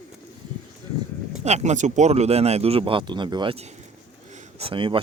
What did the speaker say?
Як на цю пору людей навіть дуже багато на бюветі. Самі бачите.